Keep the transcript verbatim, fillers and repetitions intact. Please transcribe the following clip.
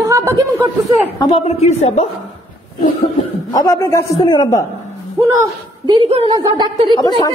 আব্বা কেমন করতেছে? আব্বা আপনার কি হয়েছে আব্বা? আব্বা আপনার গাছ কেন আব্বা? শুনো, দেরি করে না, যাও ডাক্তার। আব্বা।